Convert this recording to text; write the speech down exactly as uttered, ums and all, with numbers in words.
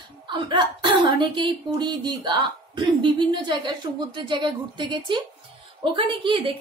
আমরা অনেকেই পুরী, দীঘা, বিভিন্ন জায়গায় সমুদ্রের জায়গায় ঘুরতে গেছি। ওখানে গিয়ে দেখে।